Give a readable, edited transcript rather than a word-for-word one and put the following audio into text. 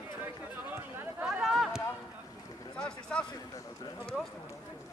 Sám si.